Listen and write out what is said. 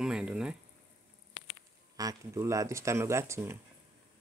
Comendo, né? Aqui do lado está meu gatinho.